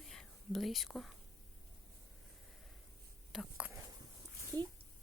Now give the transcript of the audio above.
Близько. Так. І